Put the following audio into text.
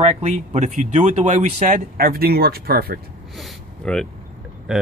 Correctly, but if you do it the way we said, everything works perfect. Right.